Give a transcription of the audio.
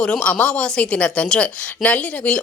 அமாவாசை தினத்தன்று நள்ளிரவில்.